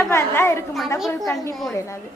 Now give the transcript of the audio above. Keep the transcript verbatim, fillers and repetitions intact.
மாதிரி தான் இருக்க மாட்டா. அப்புறம் தண்ணி போடல அது.